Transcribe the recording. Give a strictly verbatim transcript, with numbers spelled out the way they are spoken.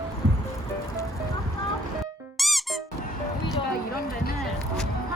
오히려 이런 데는.